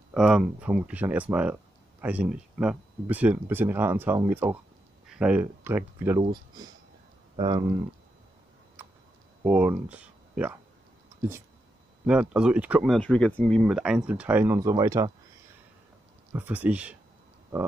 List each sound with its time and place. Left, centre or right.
0.1 s speech: centre
7.3 s speech: centre
9.4 s speech: centre
12.1 s speech: centre
16.3 s speech: centre